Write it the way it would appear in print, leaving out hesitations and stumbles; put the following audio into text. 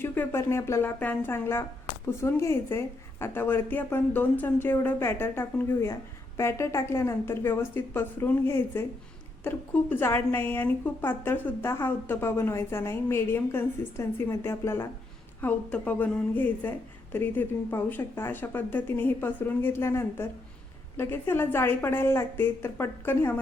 Tissue पेपरने आपल्याला pan चांगला पुसून घ्यायचं आहे. आता वरती आपण 2 चमचे एवढं बॅटर टाकून घेऊया. बॅटर टाकल्यानंतर व्यवस्थित पसरून घ्यायचं आहे. तर खूप जाड नाही आणि खूप पातळसुद्धा हा उत्तप्पा बनवायचा नाही, मीडियम कन्सिस्टन्सीमध्ये आपल्याला हा उत्तप्पा बनवून घ्यायचा आहे. तर इथे तुम्ही पाहू शकता, अशा पद्धतीने हे पसरून घेतल्यानंतर लगेच ह्याला जाळी पडायला लागते. तर पटकन ह्यामध्ये.